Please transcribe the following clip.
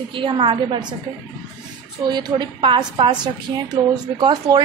कि हम आगे बढ़ सके। सो ये थोड़ी पास पास रखी हैं, close, because 4।